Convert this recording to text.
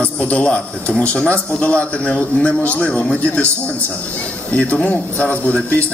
Нас подолати, тому що нас подолати неможливо, ми діти сонця. І тому зараз буде пісня.